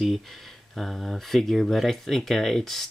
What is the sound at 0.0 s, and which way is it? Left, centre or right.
Speech, centre.